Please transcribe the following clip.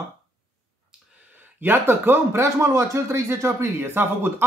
Iată că în preajma lui acel 30 aprilie s-a făcut.